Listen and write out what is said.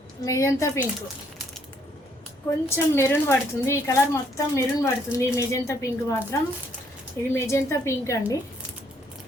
Magenta pink, కొంచెం maroon పడుతుంది. ఈ కలర్ మొత్తం మెరూన్ పడుతుంది. మెజంతా పింక్ మాత్రం, ఇది మెజంతా పింక్ అండి.